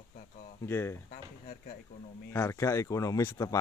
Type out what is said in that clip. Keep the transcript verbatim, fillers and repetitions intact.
Bakoh. Nggih. Tapi harga ekonomi. Harga ekonomis tetep.